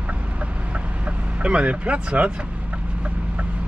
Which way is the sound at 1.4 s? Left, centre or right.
Right.